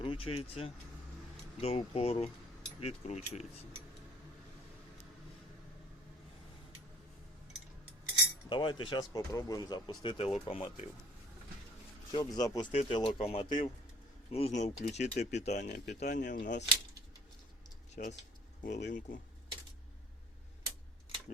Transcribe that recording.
Відкручується до упору, відкручується. Давайте зараз спробуємо запустити локомотив. Щоб запустити локомотив, нужно включити питание. Питание у нас, зараз, хвилинку.